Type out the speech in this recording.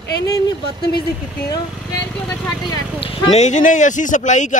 ایہنے اینی بدتمیزی کیتی نا۔ فیر کی ہو گیا؟ چھڈ یار توں۔ نہیں جی نہیں، اسیں سپلائی۔